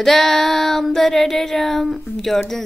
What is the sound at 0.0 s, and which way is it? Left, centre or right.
Child singing, centre.